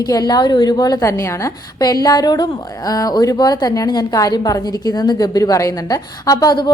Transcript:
എനിക്ക് എല്ലാവരും ഒരുപോലെ തന്നെയാണ്. അപ്പോൾ എല്ലാവരോടും ഒരുപോലെ തന്നെയാണ് ഞാൻ കാര്യം പറഞ്ഞിരിക്കുന്നതെന്ന് ഗബ്രി പറയുന്നുണ്ട്. അപ്പോൾ അതുപോലെ.